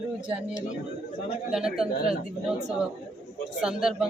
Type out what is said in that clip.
జనవరి గణతంత్ర దినోత్సవ సందర్భంగా.